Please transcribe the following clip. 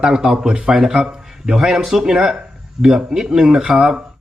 ตั้งเตาเปิดไฟนะครับ เดี๋ยวให้น้ำซุปนี่นะเดือดนิดนึงนะครับ